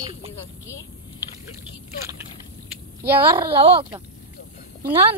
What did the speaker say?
Llega aquí y aquí toca. Y agarra la boca. Y nada.